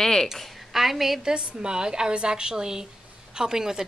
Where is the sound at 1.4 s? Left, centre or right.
Right.